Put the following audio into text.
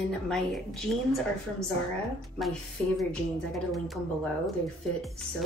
And my jeans are from Zara. My favorite jeans. I gotta link them below. They fit so